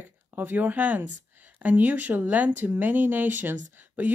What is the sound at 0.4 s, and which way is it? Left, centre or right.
Speech, right.